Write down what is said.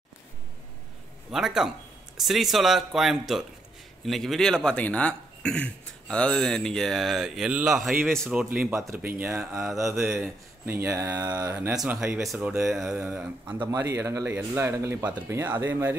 வணக்கம், ஸ்ரீ சோலார் கோயம்புத்தூர். இன்றைக்கி வீடியோவில் பார்த்தீங்கன்னா, அதாவது நீங்கள் எல்லா ஹைவேஸ் ரோட்லேயும் பார்த்துருப்பீங்க. அதாவது நீங்கள் national highways road அந்த மாதிரி இடங்கள்ல எல்லா இடங்கள்லையும் பார்த்துருப்பீங்க. அதே மாதிரி.